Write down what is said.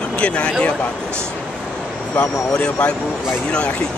I'm getting an idea about this, about my audio Bible. Like, you know, I could.